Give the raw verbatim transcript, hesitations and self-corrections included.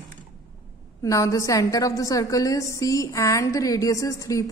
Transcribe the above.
Now the center of the circle is C and the radius is three.